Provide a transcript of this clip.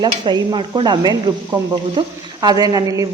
Fry ಮಾಡ್ಕೊಂಡು ಆಮೇಲೆ ರುಬ್ಕೊಬಹುದು. ಆದರೆ ನಾನಿಲ್ಲಿ.